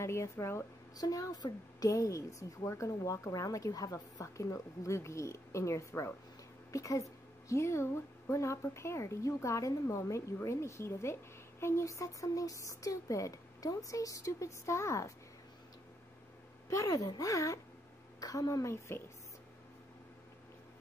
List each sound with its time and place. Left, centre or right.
0.0 s a woman's voice: left
0.9 s a woman's voice: left
16.6 s speech: left